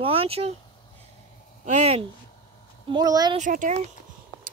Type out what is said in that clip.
Cilantro and more lettuce right there.